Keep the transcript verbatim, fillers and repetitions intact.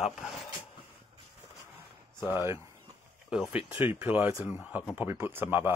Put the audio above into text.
Up. So it'll fit two pillows, and I can probably put some other.